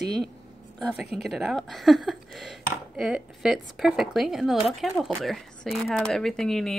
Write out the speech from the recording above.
See if I can get it out. It fits perfectly in the little candle holder. So you have everything you need.